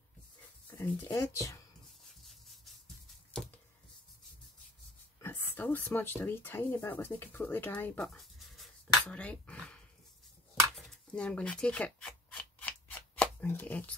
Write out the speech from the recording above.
Go round the edge. That's still smudged a wee tiny bit, wasn't completely dry, but it's alright. And then I'm going to take it round the edge.